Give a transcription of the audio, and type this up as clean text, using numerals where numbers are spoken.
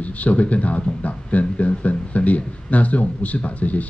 社会更大的动荡跟分裂。那所以我们不是把这些。